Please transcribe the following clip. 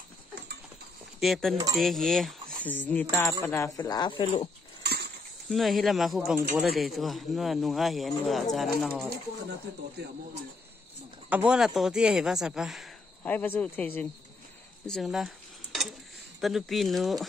Te tanu te hi, ni ta pa la fel a fel u. Nua hi lama khu bang bawl a dei tua. Nua nunga hi, nua zana na ho. A bawl a to ti hi va sa pa. Hai va zu thei zing. Zing la. Tanu pi nu.